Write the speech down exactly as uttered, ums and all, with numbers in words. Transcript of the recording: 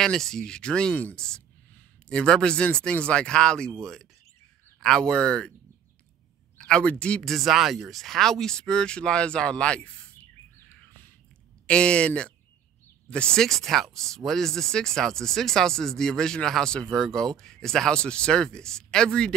Fantasies, dreams. It represents things like Hollywood, our, our deep desires, how we spiritualize our life. And the sixth house. What is the sixth house? The sixth house is the original house of Virgo. It's the house of service. Every day.